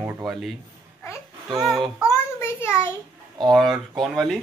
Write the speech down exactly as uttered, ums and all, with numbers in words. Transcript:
Remote वाली। तो और कौन वाली?